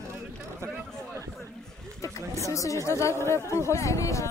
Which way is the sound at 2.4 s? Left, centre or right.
Left.